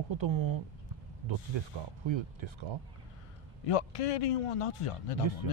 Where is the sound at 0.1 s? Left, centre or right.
Right.